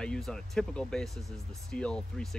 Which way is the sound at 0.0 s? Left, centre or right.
Centre.